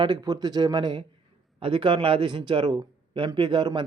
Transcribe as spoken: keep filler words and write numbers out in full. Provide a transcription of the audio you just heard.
నాటికి పూర్తి చేయమని అధికారులను ఆదేశించారు ఎంపీ గారు.